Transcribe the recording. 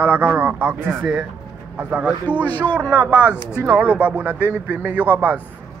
Tala kaka artiste azalaka toujours na base, ntina oloba bona temi peme yoka base.